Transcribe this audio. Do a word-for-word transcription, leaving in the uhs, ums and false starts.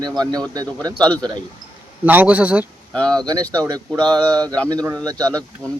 मान्य होत नाही तोपर्यंत चालूच राहील. नाव कसं सर? अ, गणेश तावडे, कुडाळ ग्रामीण रुग्णालय चालक म्हणून.